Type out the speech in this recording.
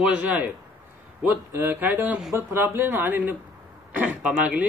Уважают. Вот когда был проблема, они мне помогли.